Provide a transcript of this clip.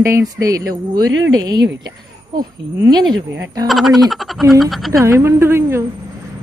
Valentine's day ഇല്ല, ഒരു ഡേയും ഇല്ല. ഓ, ഇങ്ങനൊരു വേട്ടാവളിയൻ. ഡയമണ്ട് റിങ്ങോ?